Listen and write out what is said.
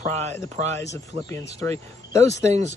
the prize of Philippians 3. Those things